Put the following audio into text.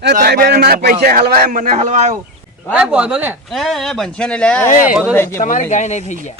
એ તારી બેન મારા પૈસા હલવાય, મને હલવાયો. એ બોધો લે. એ બનશે ને લે. એ, તમારી ગાય નહીં થઈ ગયા.